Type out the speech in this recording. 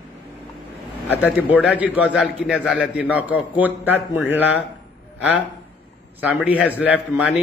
आतां ती बोर्डाची गजाल कितें जाल्या ती नको कोत्तात म्हणलां. आं, somebody has left money.